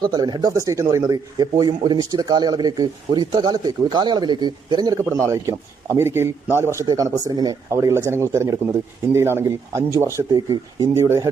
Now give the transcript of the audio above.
തലവൻ, head of the state എന്ന് പറയുന്നത് എപ്പോഴും ഒരു നിശ്ചിത കാലയളവിലേക്ക്, ഒരു ഇത്ര കാലത്തേക്ക്, ഒരു കാലയളവിലേക്ക് തിരഞ്ഞെടുക്കപ്പെടുന്ന ആളായിരിക്കണം. അമേരിക്കയിൽ 4 വർഷത്തേക്കാണ് പ്രസിഡന്റിനെ അവിടെയുള്ള ജനങ്ങൾ തിരഞ്ഞെടുക്കുന്നത്. ഇന്ത്യയിലാണെങ്കിൽ 5 വർഷത്തേക്ക് ഇന്ത്യയുടെ ഹെഡ്